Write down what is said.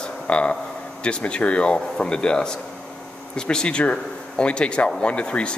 Disc material from the disc. This procedure only takes out 1 to 3